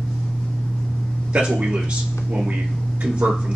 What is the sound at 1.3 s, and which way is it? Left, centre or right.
Speech, centre.